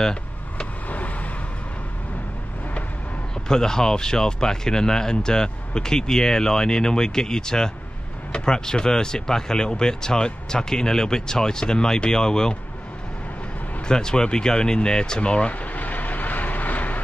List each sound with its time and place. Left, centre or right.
0.0 s vehicle: left
0.8 s vehicle: left
3.4 s speech: centre
13.8 s speech: centre
15.6 s vehicle: left